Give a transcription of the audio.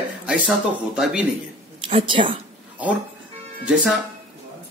ऐसा तो होता भी नहीं है। अच्छा। और जैसा।